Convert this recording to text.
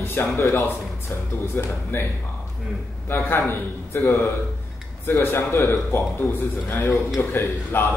相对到什么程度是很内嘛？那看你这个相对的广度是怎么样，又可以拉。